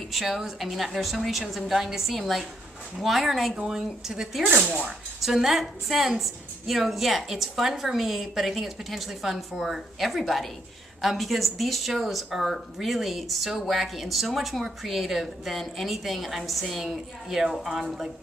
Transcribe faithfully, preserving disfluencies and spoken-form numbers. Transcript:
Shows. I mean, there's so many shows I'm dying to see. I'm like, why aren't I going to the theater more? So in that sense, you know, yeah, it's fun for me, but I think it's potentially fun for everybody. Um, because these shows are really so wacky and so much more creative than anything I'm seeing, you know, on like.